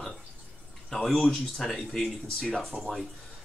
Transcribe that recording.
Now I always use 1080p, and you can see that from my